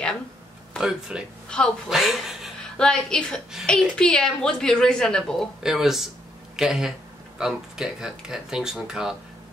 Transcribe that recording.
Hopefully. Hopefully. Like, if 8 p.m. would be reasonable. It was get here, get things from the car.